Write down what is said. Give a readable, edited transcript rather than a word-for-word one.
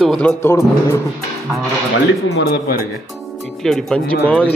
ஊத்துனா தோடு. மல்லிப்பூ மாதிரி தான் பாருங்க. இட்லி அப்படி பஞ்சு மாதிரி.